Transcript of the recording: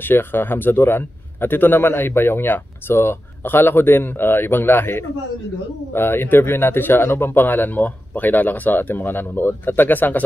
Sheikh Hamza Duran. At ito naman ay bayaw niya. So, akala ko din ibang lahi. Interview natin siya. Ano bang pangalan mo? Pakilala ka sa ating mga nanonood. At taga saan ka sa